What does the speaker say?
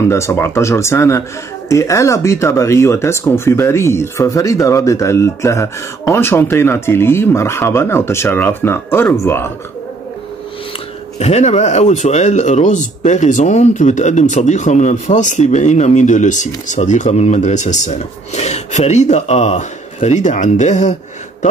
عندها 17 سنة. Et elle habite à Paris، وتسكن في باريس. ففريدة ردت قالت لها enchantée Nathalie، مرحبا أو تشرفنا، au revoir. هنا بقى أول سؤال، روز présente بتقدم صديقة من الفصل ب une amie de lycée، صديقة من المدرسة الثانوي. فريدة عندها.